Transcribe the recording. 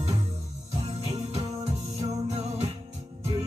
Ain't gonna show no.